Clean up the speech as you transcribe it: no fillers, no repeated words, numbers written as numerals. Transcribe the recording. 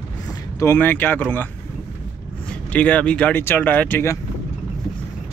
तो मैं क्या करूँगा, ठीक है। अभी गाड़ी चल रहा है, ठीक है।